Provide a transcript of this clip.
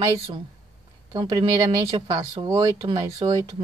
Mais 1. Então, primeiramente eu faço 8 mais 8.